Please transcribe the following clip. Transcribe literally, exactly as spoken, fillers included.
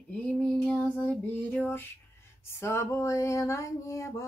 И меня заберешь с собой на небо.